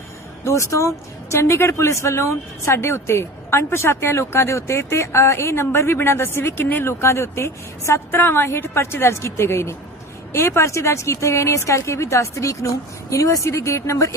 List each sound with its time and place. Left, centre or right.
0.4 s a woman's voice: left
7.0 s a woman's voice: left